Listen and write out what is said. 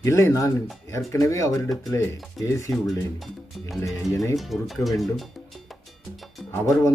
இல்லை, நான் ஏற்கனவே அவரிடத்திலே பேசியுள்ளேன். இல்லை ஐயனே, பொறுக்க வேண்டும். அவர்.